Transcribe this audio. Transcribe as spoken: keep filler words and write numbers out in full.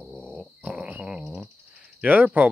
The other public.